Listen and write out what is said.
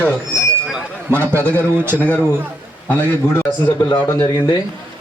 మన పెదగరువు, చిన్నగరువు, అలాగే గూడు శాసనసభ్యులు రావడం జరిగింది.